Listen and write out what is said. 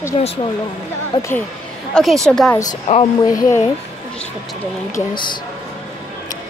There's no small lawn. Okay, so guys, we're here just for today, I guess.